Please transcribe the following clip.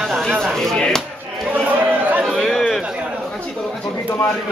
Un poquito más arriba.